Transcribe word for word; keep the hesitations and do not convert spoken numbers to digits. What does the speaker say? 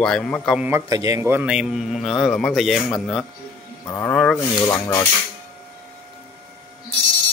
Hoài mất công mất thời gian của anh em nữa, là mất thời gian mình nữa, mà nó nói rất là nhiều lần rồi.